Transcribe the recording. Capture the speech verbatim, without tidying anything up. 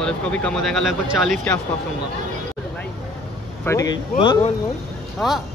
और इसको भी कम हो जाएगा, लगभग चालीस के आसपास होगा। फट गई। बोल बोल बोल। हाँ।